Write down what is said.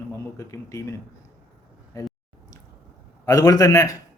മമ്മൂക്കയ്ക്കും ടീമിനും. അതുപോലെ തന്നെ.